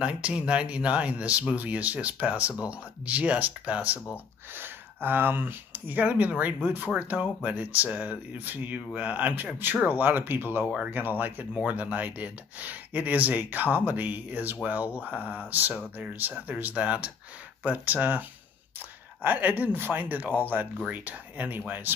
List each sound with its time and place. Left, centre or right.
0.0 s speech: centre
4.6 s speech: right
10.6 s speech: right
10.9 s speech: right
19.2 s speech: right